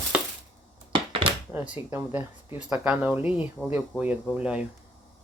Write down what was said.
Скільки там буде, з пів стакана олії, оливкової я додаю.